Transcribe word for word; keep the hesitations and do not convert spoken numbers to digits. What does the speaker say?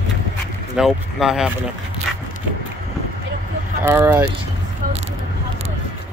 Nope, not happening. I don't feel All right. Exposed to the public.